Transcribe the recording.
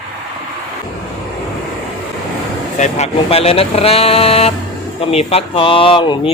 ใส่ผักลงไปเลยนะครับ ก็มีฟักทองมี